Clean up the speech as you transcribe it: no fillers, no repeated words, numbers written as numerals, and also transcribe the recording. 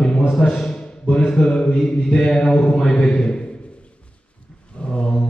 Filmul ăsta și bănuiesc că ideea era oricum mai veche.